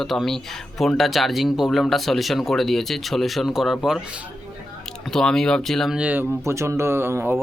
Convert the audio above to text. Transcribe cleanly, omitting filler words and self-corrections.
তো আমি ফোনটা চার্জিং প্রবলেমটা সলিউশন করে দিয়েছি। সলিউশন করার পর তো আমি ভাবছিলাম যে প্রচণ্ড।